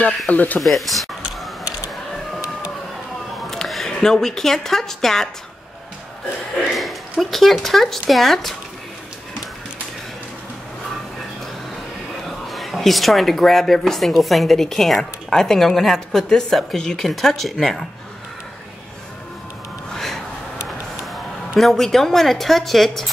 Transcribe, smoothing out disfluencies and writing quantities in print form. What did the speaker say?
Up a little bit. No, we can't touch that. We can't touch that. He's trying to grab every single thing that he can. I think I'm going to have to put this up because you can touch it now. No, we don't want to touch it.